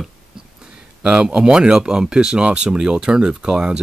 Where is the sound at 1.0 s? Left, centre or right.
Centre.